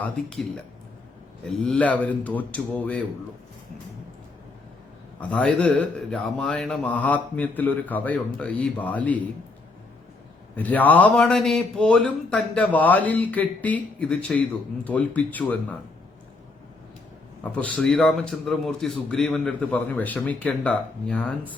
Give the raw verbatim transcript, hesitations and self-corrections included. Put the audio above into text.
സാധിക്കില്ല, എല്ലാവരും തോറ്റുപോവേ ഉള്ളൂ. അതായത് രാമായണ മാഹാത്മ്യത്തിലൊരു കഥയുണ്ട്. ഈ ബാലി രാവണനെ പോലും തന്റെ വാലിൽ കെട്ടി ഇത് ചെയ്തു, തോൽപ്പിച്ചു എന്നാണ്. അപ്പൊ ശ്രീരാമചന്ദ്രമൂർത്തി സുഗ്രീവന്റെ അടുത്ത് പറഞ്ഞു, വിഷമിക്കണ്ട, ഞാൻ.